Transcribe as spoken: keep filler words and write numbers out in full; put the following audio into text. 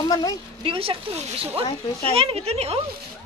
Man oy. Di usak to isuot. Ay, free size. Ingan bito ni oh.